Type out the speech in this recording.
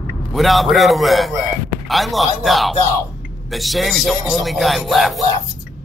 Without being a rat, I lucked out that Shamy's the only guy left.